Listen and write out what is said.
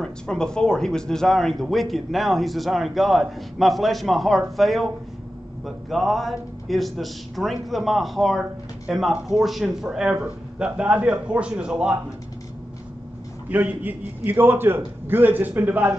From before, he was desiring the wicked. Now he's desiring God. My flesh and my heart fail, but God is the strength of my heart and my portion forever. The idea of portion is allotment. You know, you go up to goods that's been divided.